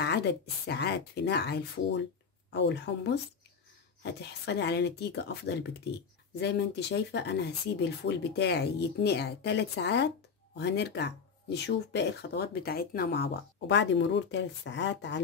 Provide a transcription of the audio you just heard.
عدد الساعات في نقع الفول أو الحمص هتحصلي على نتيجة أفضل بكتير. زي ما انت شايفة أنا هسيب الفول بتاعي يتنقع 3 ساعات وهنرجع نشوف باقي الخطوات بتاعتنا مع بعض. وبعد مرور 3 ساعات على